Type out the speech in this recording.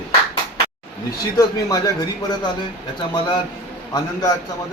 निश्चितच मी माझ्या घरी परत आलोय, याचा मला आनंद आजचा माझा.